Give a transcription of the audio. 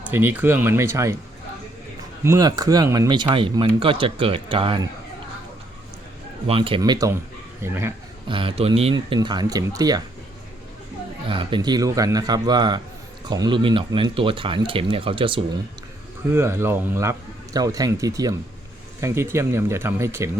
ทีนี้เครื่องมันไม่ใช่ เมื่อเครื่องมันไม่ใช่ มันก็จะเกิดการ วางเข็มไม่ตรง เห็นไหมฮะตัวนี้เป็นฐานเข็มเตี้ย เป็นที่รู้กันนะครับว่าของ Luminox นั้นตัวฐานเข็มเนี่ยเขาจะสูงเพื่อรองรับเจ้าแท่งที่เทียม แท่งที่เทียมเนี่ยมันจะทำให้เข็ม